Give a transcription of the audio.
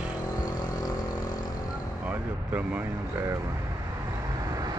Olha o tamanho dela.